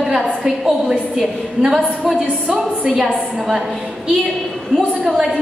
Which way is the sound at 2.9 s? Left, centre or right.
Centre.